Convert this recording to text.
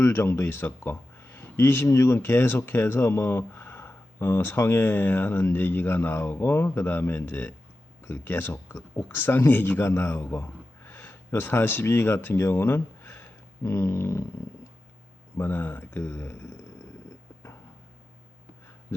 정도 있었고 26은 계속해서 뭐 성애하는 얘기가 나오고 그 다음에 이제 그 계속 그 옥상 얘기가 나오고 요 42 같은 경우는 뭐나 그.